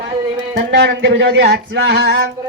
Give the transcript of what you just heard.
తన్నో నంది ప్రచోదయాత్ స్వాహ.